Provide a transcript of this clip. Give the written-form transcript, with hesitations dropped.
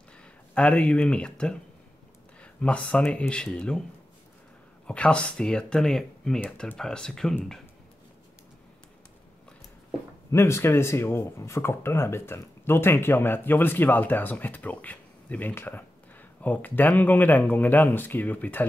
R är ju i meter. Massan är i kilo. Och hastigheten är meter per sekund. Nu ska vi se och förkorta den här biten. Då tänker jag mig att jag vill skriva allt det här som ett bråk. Det blir enklare. Och den gånger den gånger den skriver jag upp i.